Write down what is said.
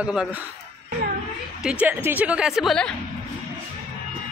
भागो भागो। टीचर को कैसे बोला?